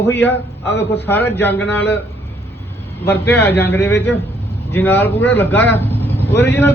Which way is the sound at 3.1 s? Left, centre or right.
Centre.